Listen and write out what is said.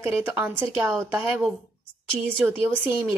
करे तो आंसर क्या होता है, वो चीज़ जो होती है वो सेम ही।